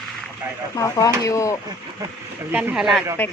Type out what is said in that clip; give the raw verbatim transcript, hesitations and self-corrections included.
มาของอยู่ กันทะลักไป.